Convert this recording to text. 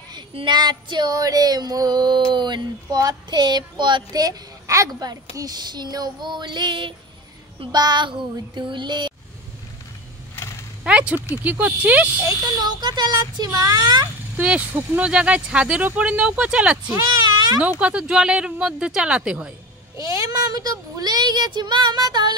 নাচরে মন পথে পথে একবার কৃষ্ণ বলে বাহু দুলে। এই ছুটকি, কি করছিস? এই তো নৌকা চালাচ্ছি মা। তুই এই শুকনো জায়গায় ছাদের ওপরে নৌকা চালাচ্ছিস? হ্যাঁ। নৌকা তো জলের মধ্যে চালাতে হয়। এ মা, আমি তো ভুলেই গেছি মা। মা তাহলে।